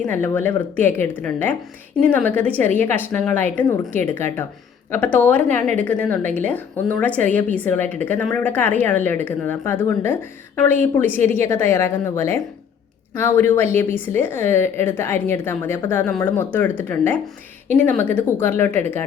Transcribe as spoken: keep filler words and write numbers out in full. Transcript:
നല്ലപോലെ വൃത്തിയാക്കി എടുത്തിട്ടുണ്ട്. ഇനി നമുക്കത് ചെറിയ കഷ്ണങ്ങളായിട്ട് നുറുക്കിയെടുക്കാം കേട്ടോ. അപ്പോൾ തോരനാണ് എടുക്കുന്നതെന്നുണ്ടെങ്കിൽ ഒന്നുകൂടെ ചെറിയ പീസുകളായിട്ട് എടുക്കുക. നമ്മളിവിടെ കറിയാണല്ലോ എടുക്കുന്നത്. അപ്പോൾ അതുകൊണ്ട് നമ്മൾ ഈ പുളിശ്ശേരിക്കൊക്കെ തയ്യാറാക്കുന്ന പോലെ ആ ഒരു വലിയ പീസിൽ എടുത്ത് അരിഞ്ഞെടുത്താൽ മതി. അപ്പോൾ അതാ നമ്മൾ മൊത്തം എടുത്തിട്ടുണ്ട്. ഇനി നമുക്കിത് കുക്കറിലോട്ട് എടുക്കാം.